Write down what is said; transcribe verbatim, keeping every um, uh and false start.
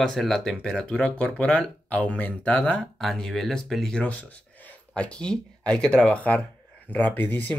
Va a ser la temperatura corporal aumentada a niveles peligrosos. Aquí hay que trabajar rapidísimo.